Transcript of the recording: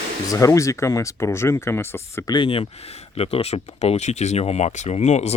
З грузиками, з пружинками, со сцеплением, для того, щоб получить із нього максимум. Но за